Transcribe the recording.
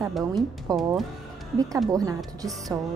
Sabão em pó, bicarbonato de sódio.